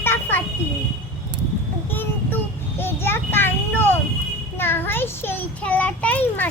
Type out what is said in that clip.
ফাটাফাটি। কিন্তু এ যা কাণ্ড, না হয় সেই খেলাটাই।